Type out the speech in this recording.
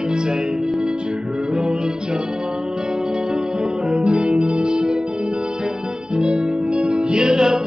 Time to old John O'Groats. You love.